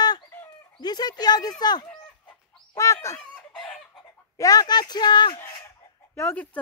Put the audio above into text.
네 새끼 여기 있어. 꽉. 야, 까치야. 여기 있어.